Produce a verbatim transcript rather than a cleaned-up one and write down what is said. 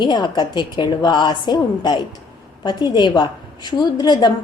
ಆ ಕಥೆ ಕೇಳುವ ಆಸೆ ಉಂಟಾಯಿತು. ಪತಿದೇವ, ಶೂದ್ರ.